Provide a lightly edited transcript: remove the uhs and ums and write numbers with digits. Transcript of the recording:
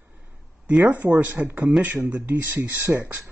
The Air Force had commissioned the DC-6.